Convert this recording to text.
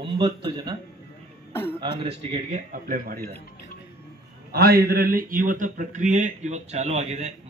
9 ಜನ ಕಾಂಗ್ರೆಸ್ ಟಿಕೆಟ್ಗೆ ಅಪ್ಲೈ ಮಾಡಿದ್ದಾರೆ. ಇದರಲ್ಲಿ ಇವತ್ತು ಪ್ರಕ್ರಿಯೆ ಇವಾಗ ಚಾಲು ಆಗಿದೆ.